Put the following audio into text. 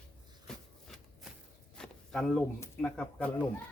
กันลมนะครับกันลม